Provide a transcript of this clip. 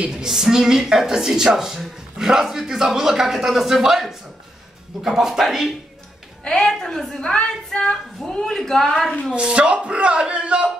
Сними это сейчас же. Разве ты забыла, как это называется? Ну-ка, повтори. Это называется вульгарно. Все правильно.